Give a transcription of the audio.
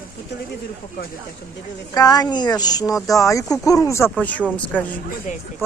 По телевізору покажете, щоб дивилися. Конечно, да. І кукуруза почем, скажіть? По 10.